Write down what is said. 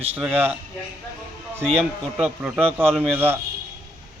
మినిస్టర్గా CM protocol మీద.